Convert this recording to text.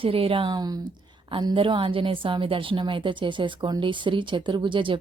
శ్రీరామ్. అందరూ ఆంజనేయ స్వామి దర్శనం అయితే చేసేసుకోండి. శ్రీ చతుర్భుజ.